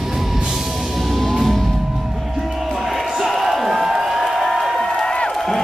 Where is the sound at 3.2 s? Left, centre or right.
Centre.